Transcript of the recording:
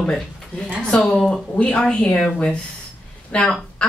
Bit. Yeah. So we are here with, now.